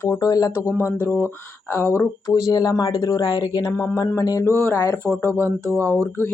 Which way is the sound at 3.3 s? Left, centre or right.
Left.